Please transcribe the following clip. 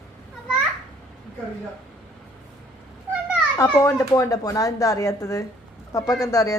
ആ, പോണ്ട പോണ്ട പോണ്ട. അതെന്താ അറിയാത്തത്? പപ്പക്ക് എന്താ അറിയാത്തത്?